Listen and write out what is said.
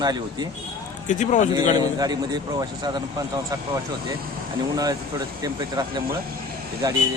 आली होती. किती प्रवासी होते गाडीमध्ये? आणि गाडीमध्ये प्रवासी साधारण 55-60 प्रवासी होते आणि उन्हाळ्याचं थोडं टेम्परेचर असल्यामुळं ती गाडी.